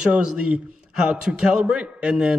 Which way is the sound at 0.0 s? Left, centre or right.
Right.